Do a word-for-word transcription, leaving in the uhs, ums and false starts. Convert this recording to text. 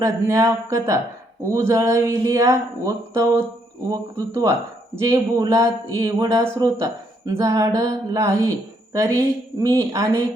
प्रज्ञाकथा उजळविलिया वक्तृत्वा जे बोला एवढा श्रोता झाडलाही. तरी मी अनेक.